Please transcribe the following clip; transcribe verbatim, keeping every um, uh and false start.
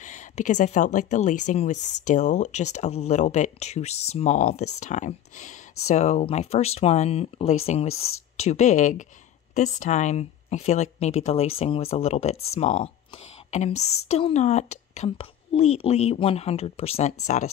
because I felt like the lacing was still just a little bit too small this time. So my first one, lacing was too big. This time, I feel like maybe the lacing was a little bit small. And I'm still not completely one hundred percent satisfied.